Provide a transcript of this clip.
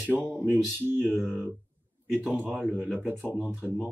Mais aussi étendra la plateforme d'entraînement.